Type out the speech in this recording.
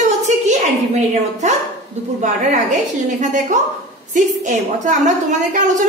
হচ্ছে কি অ্যান্টিমেরিডিয়ান, অর্থাৎ দুপুর 12টার আগে, সেজন্য এখানে দেখো 6 AM। অর্থাৎ আমরা তোমাদেরকে আলোচনা